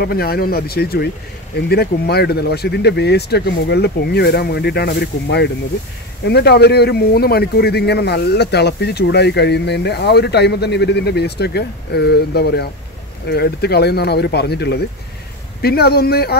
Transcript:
അപ്പോൾ ഞാനൊന്ന് അതിശയിച്ചു പോയി, എന്തിനാ കുമ്മായ ഇടുന്നില്ല. പക്ഷേ ഇതിന്റെ വേസ്റ്റൊക്കെ മുകളിൽ പൊങ്ങി വരാൻ വേണ്ടിയിട്ടാണ് അവർ കുമ്മായ ഇടുന്നത്. എന്നിട്ട് അവർ ഒരു 3 മണിക്കൂർ ഇതിങ്ങനെ നല്ല തിളപ്പിച്ച് ചൂടായി കഴിയുന്നതിന്റെ ആ ഒരു ടൈമിൽ തന്നെ ഇവർ ഇതിന്റെ വേസ്റ്റൊക്കെ എന്താ പറയുക എടുത്ത് കളയുന്നതാണ് അവർ പറഞ്ഞിട്ടുള്ളത്. പിന്നെ അതൊന്ന് ആ